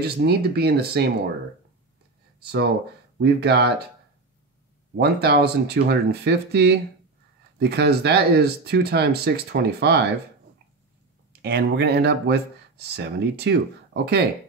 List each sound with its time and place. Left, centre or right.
0.0 s speech: right
3.2 s speech: right
4.9 s speech: right
11.4 s speech: right